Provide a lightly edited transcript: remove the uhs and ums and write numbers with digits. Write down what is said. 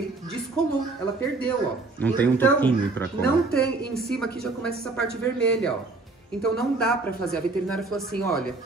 Descolou, ela perdeu, ó. Não tem um toquinho pra colar. Não tem, em cima aqui já começa essa parte vermelha, ó. Então não dá pra fazer. A veterinária falou assim, olha,